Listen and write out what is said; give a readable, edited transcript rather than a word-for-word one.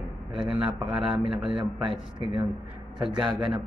Talagang napakarami ng kanilang prizes ngayon sa gaganap.